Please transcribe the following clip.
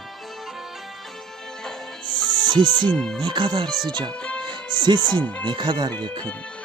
Sesin ne kadar sıcak, sesin ne kadar yakın.